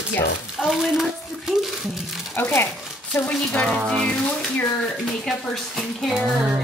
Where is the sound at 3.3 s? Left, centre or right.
Centre.